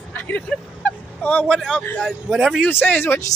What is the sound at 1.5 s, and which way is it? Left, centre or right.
Speech, centre.